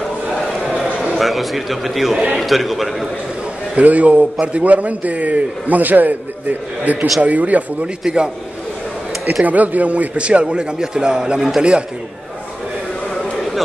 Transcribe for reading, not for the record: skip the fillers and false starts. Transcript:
Para conseguir este objetivo histórico para el club. Pero digo, particularmente, más allá de tu sabiduría futbolística, este campeonato tiene algo muy especial, vos le cambiaste la mentalidad a este grupo.